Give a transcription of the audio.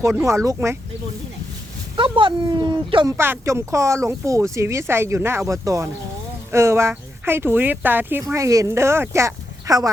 ขนหัวลุกไหม ไปบนที่ไหน ก็บนจมปากจมคอหลวงปู่ศรีวิชัยอยู่หน้าอบตนะ เออว่า ให้ถูทิพย์ตาทิพย์ให้เห็นเด้อจะถวาย